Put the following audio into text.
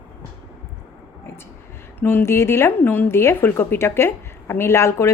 নুন দিয়ে দিলাম। নুন দিয়ে ফুলকপিটাকে আমি লাল করে।